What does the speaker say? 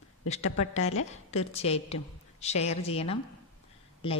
ഇഷ്ടപ്പെട്ടാൽ തീർച്ചയായിട്ടും ഷെയർ ചെയ്യണം.